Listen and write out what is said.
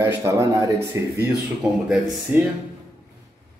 Está lá na área de serviço, como deve ser.